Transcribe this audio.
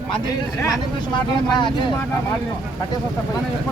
మందిని చూసి మాట్లాడకరా, అదే, కట్టేసి వస్తా పోయి.